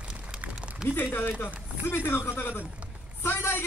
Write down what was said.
見ていただいた全ての方々に最大限。